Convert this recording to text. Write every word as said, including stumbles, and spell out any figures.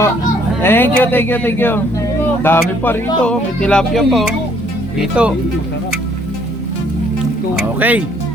Thank you, thank you, thank you. Dami pa rito. May tilapia pa, oh. Dito. Okay.